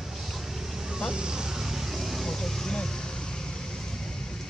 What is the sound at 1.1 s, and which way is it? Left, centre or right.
Vehicle, right.